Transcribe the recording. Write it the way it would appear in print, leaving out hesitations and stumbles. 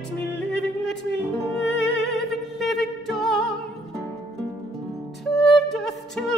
Let me living, let me living, living die. Till death, till